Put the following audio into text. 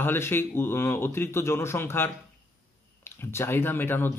তাহলে সেই অতিরিক্ত জনসংখ্যার চাহিদা মেটানোর।